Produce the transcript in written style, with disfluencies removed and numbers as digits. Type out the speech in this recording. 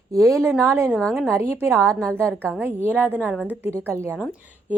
7 நாள் என்னவாங்க, நிறைய பேர் 6 நாள் தான் இருக்காங்க. 7வது நாள் வந்து திருக்கல்யாணம்.